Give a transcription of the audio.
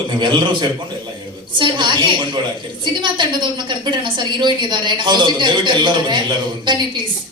ನೀವೆಲ್ಲರೂ ಸೇರ್ಕೊಂಡು ಎಲ್ಲ ಹೇಳ್ಬೇಕು. ಸರ್, ಹಾಗೆ ನೀವು ಬಂಡವಾಳ ಹಾಕಿರ್ತೀರ. Cinema ತಂಡದವ್ರನ್ನ ಕರ್ದ್ಬಿಡೋಣ sir. ಹೀರೋಯಿನ್ ಇದ್ದಾರೆ. ಹೌದೌದು, ದಯವಿಟ್ಟು ಎಲ್ಲರೂ ಬನ್ನಿ, ಎಲ್ಲರೂ ಬನ್ನಿ. ಬನ್ನಿ ಪ್ಲೀಸ್.